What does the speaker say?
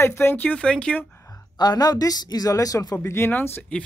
Thank you, thank you. Now this is a lesson for beginners. If